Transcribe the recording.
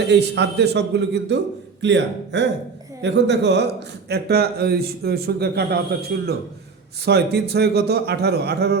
এই 7 দিয়ে সবগুলো কিন্তু ক্লিয়ার। হ্যাঁ, এখন দেখো একটা সংখ্যা কাটা, অর্থাৎ 0, 6, 3 6 কত? 18, 18।